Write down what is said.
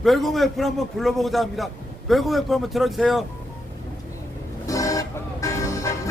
멸공의 횃불 한번 불러보고자 합니다. 멸공의 횃불 한번 들어주세요.